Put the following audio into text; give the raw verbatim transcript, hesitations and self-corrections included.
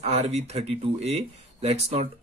R V thirty-two A. Let's not